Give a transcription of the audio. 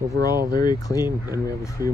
Overall, very clean, and we have a few